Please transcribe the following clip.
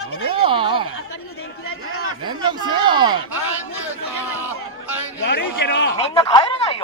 連絡せよ。悪いけどみんな帰れないよ。